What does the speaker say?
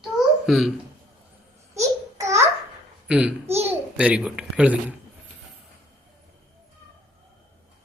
து. ம். இ க. ம். இல். வெரி குட், எழுதுங்க.